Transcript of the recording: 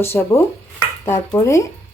বসাবো। তারপরে।